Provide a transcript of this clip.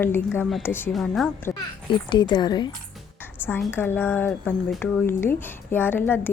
ಲಿಂಗ ಮತ್ತು ಶಿವನ ಇಟ್ಟಿದ್ದಾರೆ. ಸಾಯಂಕಾಲ ಬಂದ್ಬಿಟ್ಟು ಇಲ್ಲಿ ಯಾರೆಲ್ಲ.